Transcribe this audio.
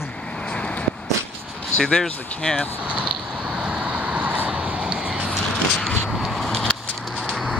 See, there's the camp.